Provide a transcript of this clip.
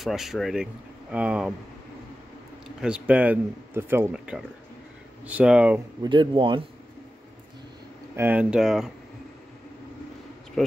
Frustrating has been the filament cutter. So we did one, and